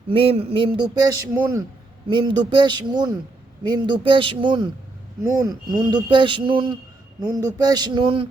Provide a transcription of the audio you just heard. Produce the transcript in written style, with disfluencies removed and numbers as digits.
মিম, মিম দুপেশ moon, মিম দুপেশ moon, মিম দুপেশ moon. নুন, নুন দুপেশ নুন, নুন দুপেশ নুন।